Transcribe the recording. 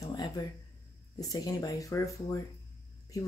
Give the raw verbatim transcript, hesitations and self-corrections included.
Don't ever just take anybody's word for it. People.